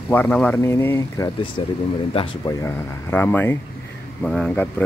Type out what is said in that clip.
Warna-warni ini gratis dari pemerintah supaya ramai, mengangkat.